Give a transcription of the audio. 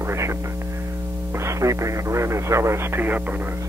That was sleeping and ran his LST up on us.